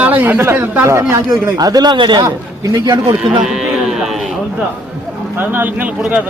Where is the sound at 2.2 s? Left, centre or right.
Right.